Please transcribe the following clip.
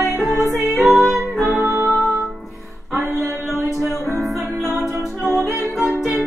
Hosianna. Alle Leute rufen laut und loben Gott den